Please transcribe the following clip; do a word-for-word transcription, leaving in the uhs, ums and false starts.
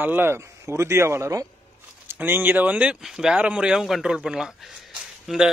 நல்லா உறுதியாக வளரும். நீங்கள் இதை வந்து வேறு முறையாகவும் கண்ட்ரோல் பண்ணலாம். இந்த.